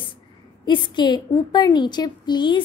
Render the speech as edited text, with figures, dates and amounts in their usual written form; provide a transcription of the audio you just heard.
इसके ऊपर नीचे प्लीज़।